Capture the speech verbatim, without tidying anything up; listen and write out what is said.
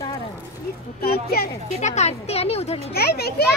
Teacher बेटा काटते हैं नहीं उधर नहीं। देखिए।